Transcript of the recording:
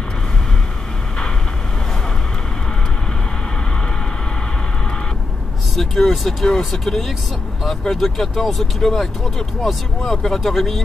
CQE, CQE, CQDX, appel de 14 km, 33 01, opérateur Rémi.